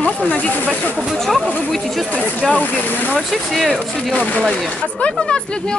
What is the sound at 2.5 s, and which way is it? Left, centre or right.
Speech, left.